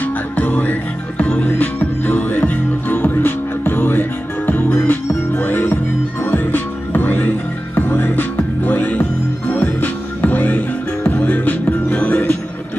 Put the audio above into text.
I do it, do it, do it, do it, I do it, do it. Wait, wait, wait, wait, wait, wait, wait, wait, do it.